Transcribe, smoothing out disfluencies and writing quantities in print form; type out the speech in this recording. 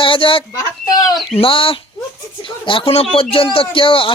দেখা যাক। না, এখনো পর্যন্ত কেউ।